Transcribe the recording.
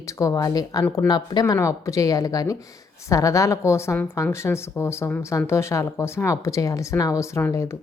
తీర్చుకోవాలి అనుకున్నప్పుడే మనం అప్పు చేయాలి. కానీ సరదాల కోసం, ఫంక్షన్స్ కోసం, సంతోషాల కోసం అప్పు చేయాల్సిన అవసరం లేదు.